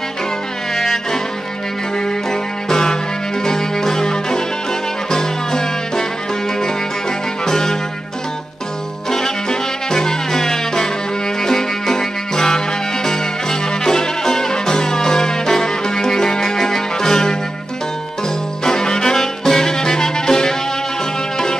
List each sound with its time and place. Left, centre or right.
0.7 s music: centre
2.7 s music: left
7.4 s music: centre
9.1 s music: left
18.6 s music: left